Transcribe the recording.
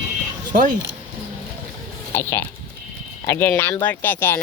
সই। আচ্ছা, ওই যে নাম বলতেছেন।